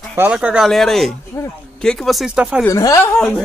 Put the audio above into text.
Fala com a galera aí. O que que você está fazendo?